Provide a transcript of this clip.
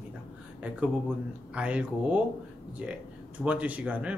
그 부분 알고 이제 두 번째 시간을.